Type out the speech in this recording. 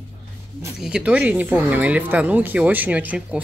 В Якитории, не помню, или в Тануке, очень-очень вкусно.